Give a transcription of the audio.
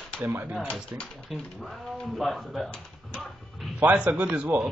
They might be interesting. I think fights are better. Fights are good as well.